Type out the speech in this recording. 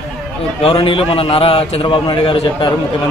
గౌరవనీయులు మన నారా చంద్రబాబు నాయుడు గారు చెప్పారు, ముఖ్యమంత్రి.